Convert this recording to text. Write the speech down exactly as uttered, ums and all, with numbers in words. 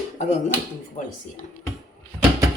അതൊന്ന് നമുക്ക് പൾസ് ചെയ്യാം.